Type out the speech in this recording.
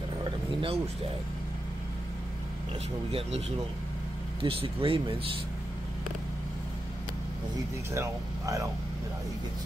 Hurt him. He knows that. That's where we get these little disagreements. And he thinks I don't, you know, he gets